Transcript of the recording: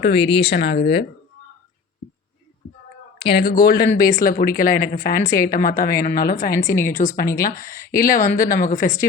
Variation ஆகுது. எனக்கு golden பேஸில் பிடிக்கல, எனக்கு ஃபேன்சி ஐட்டமாக தான் வேணும்னாலும் ஃபேன்சி நீங்கள் சூஸ் பண்ணிக்கலாம். இல்லை வந்து நமக்கு ஃபெஸ்டிவல்.